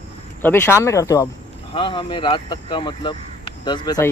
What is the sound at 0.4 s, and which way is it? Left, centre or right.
Speech, centre.